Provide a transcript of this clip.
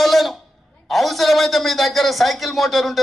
అవసరమైతే మీ దగ్గర cycle motor ఉంటే.